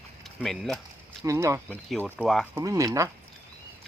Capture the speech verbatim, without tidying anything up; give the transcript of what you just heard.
เหม็นเลย เหม็นเหรอ เหม็นกิ่วตัว ผมไม่เหม็นนะ